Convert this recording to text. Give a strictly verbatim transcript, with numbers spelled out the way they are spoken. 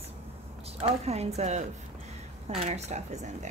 Just all kinds of planner stuff is in there.